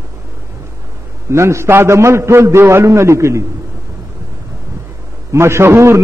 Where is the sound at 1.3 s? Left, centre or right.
Right.